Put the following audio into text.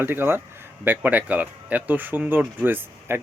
Multi colour, back part এক colour. এত সুন্দর ড্রেস।